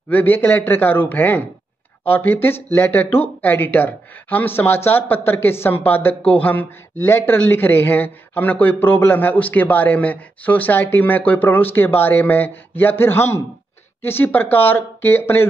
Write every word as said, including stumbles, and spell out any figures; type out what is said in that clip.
वे भी एक लेटर का रूप हैं। और fifth is letter to editor. हम समाचार पत्र के संपादक को हम लेटर लिख रहे हैं, हमने कोई प्रॉब्लम है उसके बारे में, सोसाइटी में कोई प्रॉब्लम उसके बारे में, या फिर हम किसी प्रकार के अपने।